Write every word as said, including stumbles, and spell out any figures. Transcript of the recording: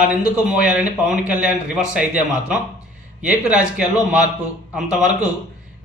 ఎందుకు మోయాలని పవన్ కళ్యాణ్ రివర్స్ అయితే మాత్రం ఏపీ రాజకీయాల్లో మార్పు. అంతవరకు.